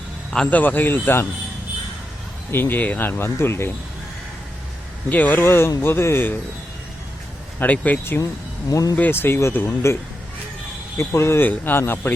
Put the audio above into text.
அந்த வகையில்தான் இங்கே நான் வந்துள்ளேன். இங்கே வருவதும் போது நடைப்பயிற்சியும் முன்பே செய்வது உண்டு. இப்பொழுது நான் அப்படி.